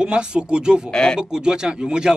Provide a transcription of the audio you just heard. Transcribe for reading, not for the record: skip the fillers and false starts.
Woma so kodzo vɔ, wobe kodzoa tsã yewo medza.